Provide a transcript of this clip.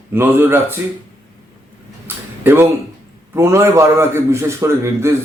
নজর রাখছি এবং প্রণয় বার্মাকে বিশেষ করে নির্দেশ।